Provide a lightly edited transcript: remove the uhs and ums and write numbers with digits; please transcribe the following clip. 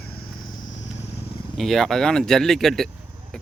இங்கே அழகான ஜல்லிக்கட்டு.